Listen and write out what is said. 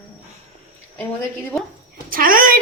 এর মধ্যে কি দিব? ছানা।